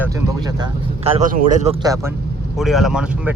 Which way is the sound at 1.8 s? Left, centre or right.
Centre.